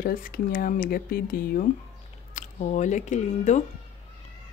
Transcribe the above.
Que minha amiga pediu. Olha que lindo.